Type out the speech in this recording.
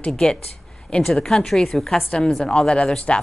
To get into the country through customs and all that other stuff.